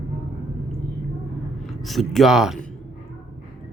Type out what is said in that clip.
สุดยอด